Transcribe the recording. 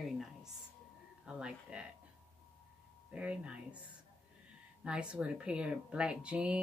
Very nice. I like that. Very nice. Nice with a pair of black jeans.